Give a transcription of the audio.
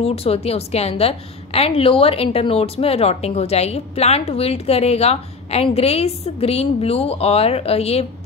Roots होती हैं उसके अंदर, and lower internodes में रॉटिंग हो जाएगी, प्लांट विल्ट करेगा and grace green blue और ये।